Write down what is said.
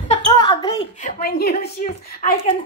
Agay, my new shoes. I can.